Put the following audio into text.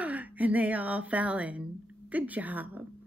And they all fell in. Good job.